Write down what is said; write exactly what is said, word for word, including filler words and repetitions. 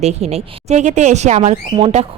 দেখি নাই। জায়গাতে এসে আমার মনটা।